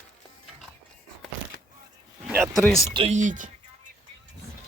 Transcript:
Дня три стоїть.